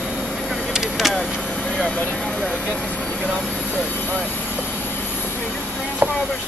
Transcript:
He's gonna give you a tag. Here you are, buddy. Get this when you get off the church. All right. Okay, his grandfather.